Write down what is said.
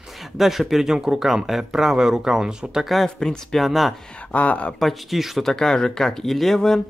Дальше перейдем к рукам. Правая рука у нас вот такая, в принципе, она почти что такая же, как и левая.